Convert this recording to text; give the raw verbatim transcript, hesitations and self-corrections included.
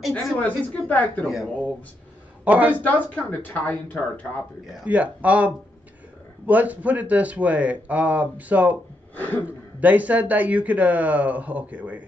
Anyways, let's get back to the Yeah. wolves. But All right. this does kind of tie into our topic. Yeah. Yeah. Um, let's put it this way. Um, so they said that you could. Uh, okay, wait.